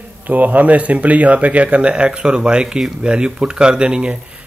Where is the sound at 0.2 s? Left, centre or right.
Right.